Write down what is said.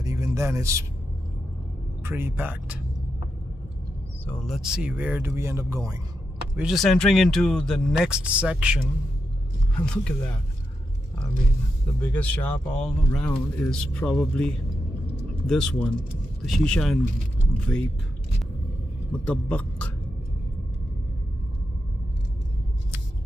Even then, it's pretty packed. So let's see, where do we end up going? We're just entering into the next section. Look at that. I mean, the biggest shop all around is probably this one, the Shisha and Vape Mutabak.